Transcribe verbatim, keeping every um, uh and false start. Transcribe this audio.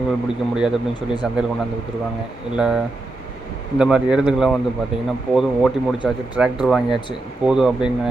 பிடிக்க முடியாது அப்படின்னு சொல்லி சந்தையில் கொண்டாந்து விற்றுருவாங்க. இல்லை இந்த மாதிரி எருதுகள்லாம் வந்து பார்த்திங்கன்னா போதும், ஓட்டி முடிச்சாச்சு, டிராக்டர் வாங்கியாச்சு, போதும் அப்படின்னு.